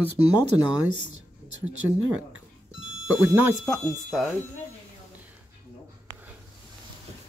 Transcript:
Was modernised to a generic, but with nice buttons though.